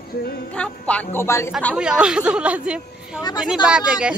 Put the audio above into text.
Kapan kau balik? Aduh ya Allah, astagfirullahaladzim. Ini maaf ya guys.